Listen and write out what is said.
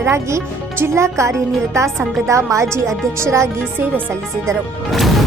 ಜಿಲ್ಲಾ ಕಾರ್ಯನಿರತ ಸಂಘದ ಮಾಜಿ ಅಧ್ಯಕ್ಷರಾಗಿ ಸೇವೆ ಸಲ್ಲಿಸಿದರು.